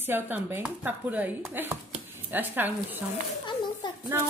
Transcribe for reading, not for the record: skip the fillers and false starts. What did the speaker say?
Pincel também, tá por aí, né? Eu acho que caiu no chão. Ah, não, tá aqui. Não,